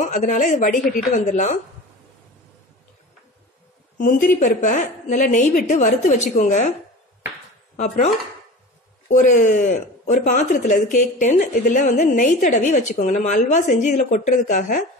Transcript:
அதனால இதை வடிகட்டிட்டு வந்துடலாம். முந்திரி பருப்பை நல்லா நெய் விட்டு வறுத்து வச்சுக்கோங்க. அப்புறம் ஒரு பாத்திரத்தில், இது கேக் டின், இதில் வந்து நெய் தடவி வச்சுக்கோங்க. நம்ம அல்வா செஞ்சு இதில் கொட்டுறதுக்காக.